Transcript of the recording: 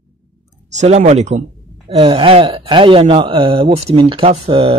السلام عليكم. عاين وفد من الكاف.